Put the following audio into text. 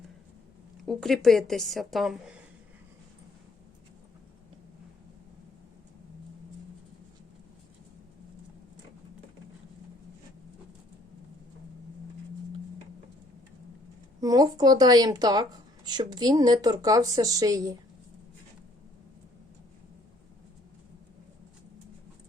Укріпитися там. Мох вкладаємо так, щоб він не торкався шиї.